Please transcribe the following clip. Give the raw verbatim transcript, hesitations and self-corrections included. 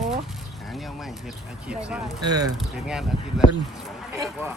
หาแนวไม่เฮ็ดอาชีพเสริม เออ เฮ็ดงานอาทิตย์ละสองเที่ยก็